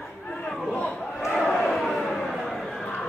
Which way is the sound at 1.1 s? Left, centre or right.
Centre.